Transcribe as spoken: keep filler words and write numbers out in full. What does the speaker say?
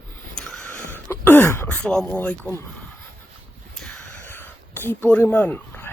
আসসালামু আলাইকুম। কি পরিমাণ।